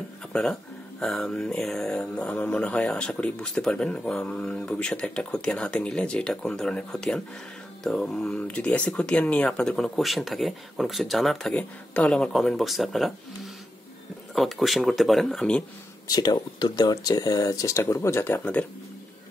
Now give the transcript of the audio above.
আপনারা আমার মনে হয় আশা করি বুঝতে পারবেন ভবিষ্যতে একটা খতিয়ান হাতে নিলে যে এটা কোন ধরনের খতিয়ান। তো যদি এসএ খতিয়ান নিয়ে আপনাদের কোনো কোশ্চেন থাকে, কোনো কিছু জানার থাকে, তাহলে আমার কমেন্ট বক্সে আপনারা আমাকে কোশ্চেন করতে পারেন, আমি সেটা উত্তর দেওয়ার চেষ্টা করব যাতে আপনাদের।